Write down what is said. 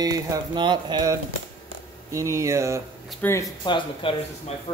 Have not had any experience with plasma cutters. This is my first.